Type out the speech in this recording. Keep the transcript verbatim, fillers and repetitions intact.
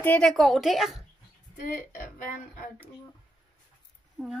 Det, der går der? Det er vand og et ur. Nå.